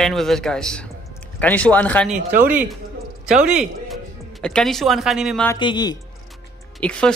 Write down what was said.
With this, guys. Kan nie so aangaan nie. Jody! Jody! Het kan nie so aangaan nie, my maat, kykie. Ek vis.